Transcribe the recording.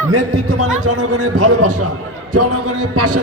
নেতৃত্ব মানে জনগণের ভালোবাসা, জনগণের পাশে।